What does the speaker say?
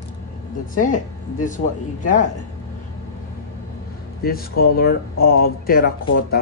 That's it. This is what you got. This color of terracotta.